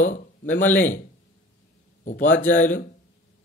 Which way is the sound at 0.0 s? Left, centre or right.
Left.